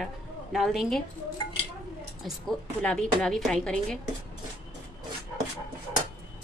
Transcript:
डाल देंगे। इसको गुलाबी गुलाबी फ्राई करेंगे।